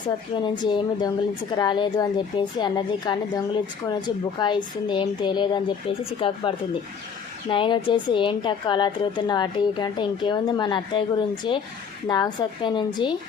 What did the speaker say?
సత్య నుంచి ఏమి దొంగిలించక రాలేదు అని చెప్పేసి అన్నది. కానీ దొంగిలించుకొని వచ్చి బుకాయిస్తుంది, ఏం తెలియదు అని చెప్పేసి చికాకు పడుతుంది. నైన్ వచ్చేసి ఏంటక్క అలా తిరుగుతున్నావు అటు ఇటు అంటే, ఇంకేముంది మన అత్తయ్య గురించి నాగసత్య నుంచి.